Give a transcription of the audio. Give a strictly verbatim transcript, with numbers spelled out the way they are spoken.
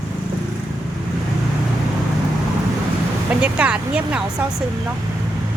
บรรยากาศเงียบเหงาเศร้าซึมเนาะ